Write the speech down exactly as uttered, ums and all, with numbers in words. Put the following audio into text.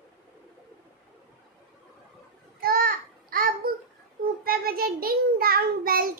तो अब ऊपर बजे ding dong bell.